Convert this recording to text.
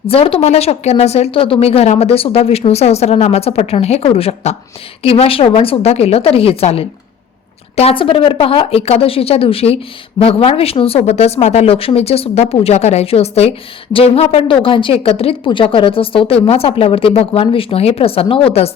जर तुम्हाला शक्य नसेल तर तुम्ही घरामध्ये सुद्धा विष्णू सहस्रनामाचं पठण हे करू शकता किंवा श्रवण सुद्धा केलं तरीही चालेल. त्याचबरोबर पहा, एकादशीच्या दिवशी भगवान विष्णूंसोबतच माता लक्ष्मीची सुद्धा पूजा करायची असते. जेव्हा आपण दोघांची एकत्रित पूजा करत असतो तेव्हाच आपल्यावरती भगवान विष्णू हे प्रसन्न होत असतात.